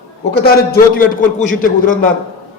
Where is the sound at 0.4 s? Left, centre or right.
Centre.